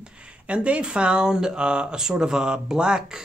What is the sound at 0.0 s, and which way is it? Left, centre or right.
Speech, right.